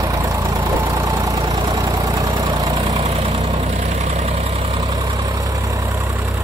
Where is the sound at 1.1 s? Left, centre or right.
Right.